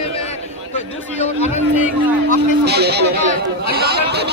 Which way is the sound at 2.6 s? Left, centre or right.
Right.